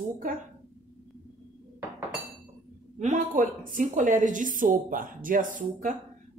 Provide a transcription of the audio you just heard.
Açúcar, 5 colheres de sopa de açúcar.